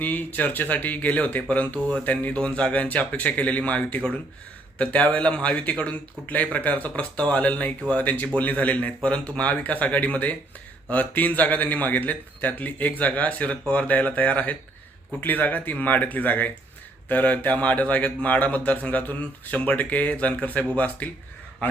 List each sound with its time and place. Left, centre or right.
0.0 s speech: left